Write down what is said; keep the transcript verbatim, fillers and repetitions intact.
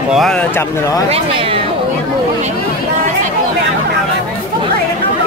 Có chậm rồi đó.